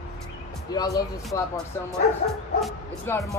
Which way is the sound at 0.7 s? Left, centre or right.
Centre.